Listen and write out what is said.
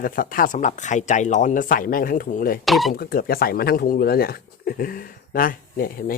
แต่ถ้าสำหรับใครใจร้อนนะใส่แม่งทั้งถุงเลยนี่ผมก็เกือบจะใส่มันทั้งถุงอยู่แล้วเนี่ย นะเนี่ยเห็นไหม